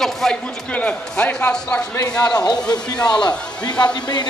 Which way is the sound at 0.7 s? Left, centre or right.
Centre.